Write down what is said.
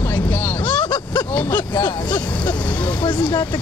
My gosh. Oh my gosh. Wasn't that the